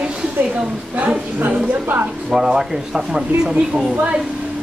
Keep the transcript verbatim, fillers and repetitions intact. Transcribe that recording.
Bora lá que a gente tá com uma pizza no fogo.